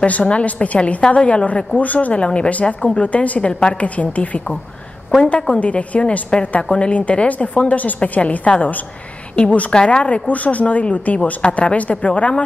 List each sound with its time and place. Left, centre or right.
0.0 s a woman's voice: left